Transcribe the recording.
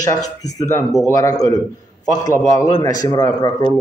Şəxs tüstüdən boğularaq ölüb. Faktla bağlı Nəsimi rayon prokurorluğu.